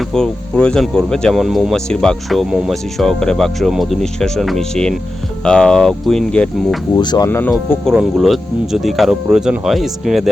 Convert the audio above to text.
প্রয়োজন পড়বে, যেমন মৌমাছির বাক্স, মৌমাছি সহকারে বাক্স, মধু নিষ্কাশন machine, queen gate, মুখোশ, অন্যান্য উপকরণগুলো যদি কারো প্রয়োজন হয় স্ক্রিনে।